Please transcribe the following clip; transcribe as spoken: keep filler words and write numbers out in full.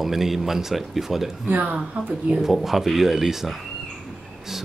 Many months, right, before that. Yeah, half a year. For half a year at least. Uh.